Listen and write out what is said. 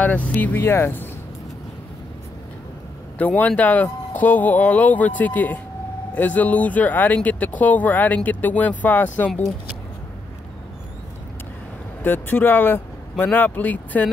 Out of CVS. The $1 Clover all over ticket is a loser. I didn't get the Clover. I didn't get the Win 5 symbol. The $2 Monopoly 10.